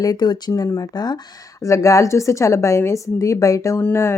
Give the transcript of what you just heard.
అయితే వచ్చిందనమాట. అసలు గాలి చూస్తే చాలా భయం వేసింది. బయట ఉన్న.